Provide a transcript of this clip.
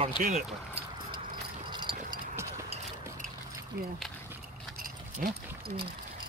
Isn't it? Yeah. Yeah? Yeah.